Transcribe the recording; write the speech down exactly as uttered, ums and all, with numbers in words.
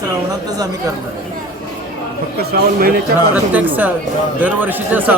श्रावणातच आम्ही करणार आहे. फक्त श्रावण महिन्याच्या प्रत्येक सा- दरवर्षीच्या.